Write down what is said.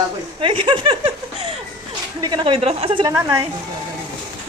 My God. Hindi ka naka-withdraw. Asan sila nanay?